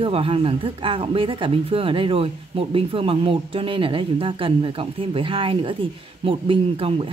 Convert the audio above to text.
Đưa vào hàng đẳng thức a cộng b tất cả bình phương ở đây rồi, 1 bình phương bằng 1, cho nên ở đây chúng ta cần phải cộng thêm với 2 nữa thì 1 bình cộng với.